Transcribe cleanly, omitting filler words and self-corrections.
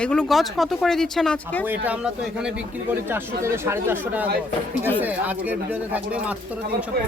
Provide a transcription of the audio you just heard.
এগুলো গজ কত করে দিচ্ছেন আজকে? আপু, এটা আমরা তো এখানে বিক্রি করি 400 থেকে 450 টাকা গজ, ঠিক আছে? আজকের ভিডিওতে থাকবে মাত্র 300।